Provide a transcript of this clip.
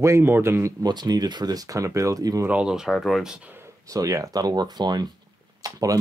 Way more than what's needed for this kind of build, even with all those hard drives. So yeah, that'll work fine. But I